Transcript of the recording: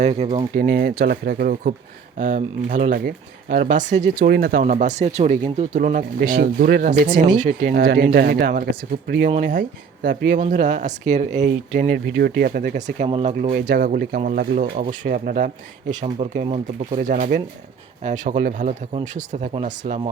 এবং ট্রেনে চলাফেরা করেও খুব ভালো লাগে। আর বাসে যে চড়ি না তাও না, বাসে চড়ি, কিন্তু তুলনা বেশি দূরের রাস্তা বেছে নিই। অবশ্যই ট্রেন জার্নিটা আমার কাছে খুব প্রিয় মনে হয়। তা প্রিয় বন্ধুরা, আজকের এই ট্রেনের ভিডিওটি আপনাদের কাছে কেমন লাগলো, এই জায়গাগুলি কেমন লাগলো, অবশ্যই আপনারা এ সম্পর্কে মন্তব্য করে জানাবেন। সকলে ভালো থাকুন, সুস্থ থাকুন। আসসালামু।